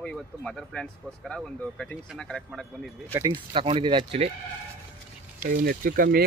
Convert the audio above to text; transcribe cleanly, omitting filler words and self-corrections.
ಇವತ್ತು ಮದರ್ ಪ್ಲಾಂಟ್ಸ್ಗೋಸ್ಕರ ಒಂದು ಕಟಿಂಗ್ಸನ್ನು ಕಲೆಕ್ಟ್ ಮಾಡಕ್ಕೆ ಬಂದಿದ್ವಿ. ಕಟಿಂಗ್ಸ್ ತಗೊಂಡಿದ್ದೀವಿ ಆ್ಯಕ್ಚುಲಿ. ಸೊ ಇವನು ಹೆಚ್ಚು ಕಮ್ಮಿ.